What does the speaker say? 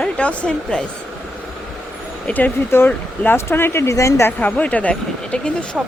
এটাও same price. এটার ভিতর লাস্ট ওয়ান একটা ডিজাইন দেখাবো, এটা দেখেন, এটা কিন্তু সব।